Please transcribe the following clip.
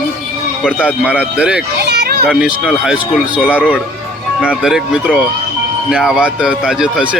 પડતા જ મારા દરેક the national high school Sola રોડના દરેક મિત્રોને આ વાત તાજે થશે.